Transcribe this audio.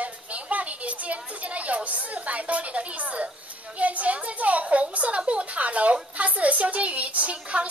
明万历年间，至今呢有400多年的历史。眼前这座红色的木塔楼，它是修建于清康。